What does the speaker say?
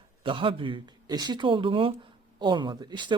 Daha büyük. Eşit oldu mu? Olmadı. İşte.